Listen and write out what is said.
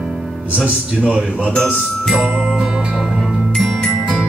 За стеной водосток.